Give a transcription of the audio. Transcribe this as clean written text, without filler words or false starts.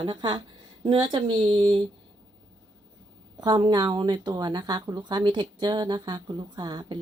นะคะ เนื้อจะมี ความเงาในตัวนะคะ คุณลูกค้ามี texture นะคะ คุณลูกค้าเป็น